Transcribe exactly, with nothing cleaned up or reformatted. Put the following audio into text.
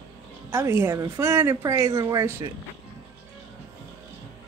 I be having fun in praise and worship.